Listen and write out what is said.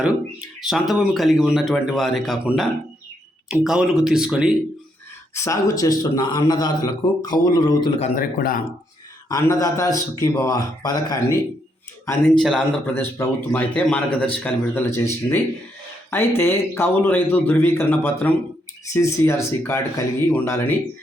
సొంత భూమి కలిగి ఉన్నటువంటి వారే కాకుండా కౌలుకు తీసుకొని సాగు చేస్తున్న అన్నదాతలకు, కౌలు రైతులకు అందరికీ కూడా అన్నదాత సుఖీభవ పథకాన్ని అందించేలా ఆంధ్రప్రదేశ్ ప్రభుత్వం అయితే మార్గదర్శకాలు విడుదల చేసింది. అయితే కౌలు రైతు ధృవీకరణ పత్రం, సిసిఆర్సి కార్డు కలిగి ఉండాలని.